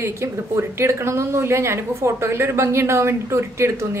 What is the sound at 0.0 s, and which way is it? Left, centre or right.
A woman's voice, right.